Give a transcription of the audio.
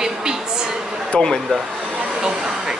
必吃。东门的。东门对。